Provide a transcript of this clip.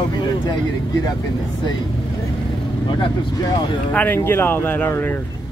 To tell you to get up in the sea. I got this gal here. I didn't get all that earlier.